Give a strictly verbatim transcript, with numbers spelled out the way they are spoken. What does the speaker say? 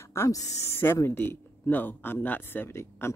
I'm seventy. No, I'm not seventy. I'm